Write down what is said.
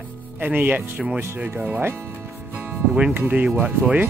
Any extra moisture go away. The wind can do your work for you.